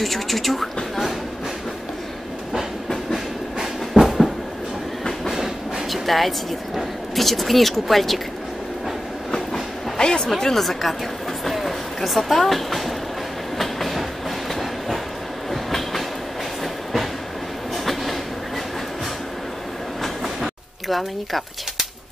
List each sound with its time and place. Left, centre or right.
0.0 s speech: centre
3.9 s train: centre
5.9 s speech: centre
9.3 s train: left
10.4 s speech: centre
11.4 s a sound: centre
12.3 s speech: centre
13.6 s train: centre
20.9 s speech: centre